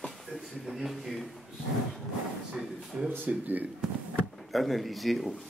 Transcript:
C'est-à-dire que ce que j'essaie de faire, c'est d'analyser.